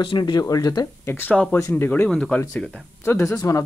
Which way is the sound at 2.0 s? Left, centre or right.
Centre.